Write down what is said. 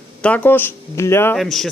Також для М16.